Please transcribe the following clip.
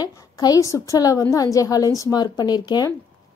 கை சுற்றளவு வந்து 5.25 inch mark பண்ணியிருக்கேன்.